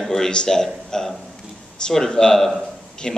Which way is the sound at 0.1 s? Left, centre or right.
Centre.